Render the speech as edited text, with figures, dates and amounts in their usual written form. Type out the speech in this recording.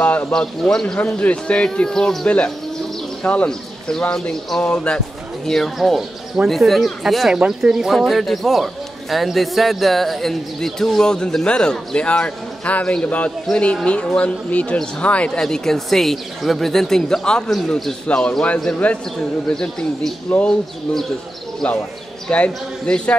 About 134 pillar columns surrounding all that here hall. 130, I'm sorry, 134? 134. And they said in the two rows in the middle, they are having about 21 meters height, as you can see, representing the open lotus flower, while the rest is representing the closed lotus flower. Okay? They said.